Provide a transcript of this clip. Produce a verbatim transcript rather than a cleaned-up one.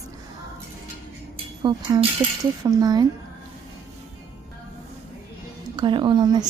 four pounds fifty from nine. Got it all on this.